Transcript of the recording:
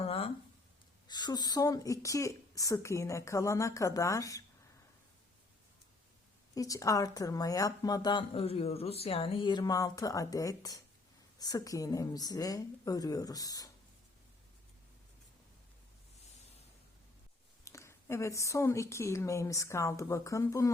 Şu son iki sık iğne kalana kadar hiç artırma yapmadan örüyoruz. Yani 26 adet sık iğnemizi örüyoruz. Evet, son iki ilmeğimiz kaldı bakın.